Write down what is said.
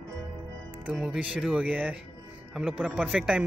तो मूवी शुरू हो गया है, हम लोग पूरा परफेक्ट टाइम।